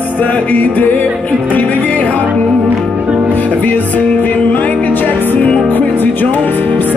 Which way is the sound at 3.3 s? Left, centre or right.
Left.